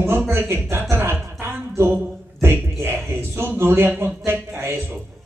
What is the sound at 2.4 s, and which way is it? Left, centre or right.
A man's voice, right.